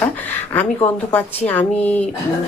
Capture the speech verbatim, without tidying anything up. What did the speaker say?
আমি গন্ধ পাচ্ছি, আমি।